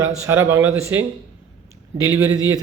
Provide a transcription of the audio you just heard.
সারা বাংলাদেশে ডেলিভারি দিয়ে।